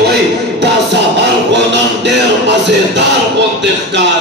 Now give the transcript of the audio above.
وایي دا سحر خو نن ډېر مزیدار غوندې ښکاري.